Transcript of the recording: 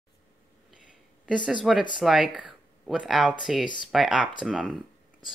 This is what it's like with Altice by Optimum.